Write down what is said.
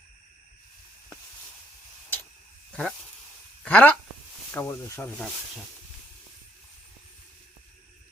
খারা খারা কাপড় সর সর।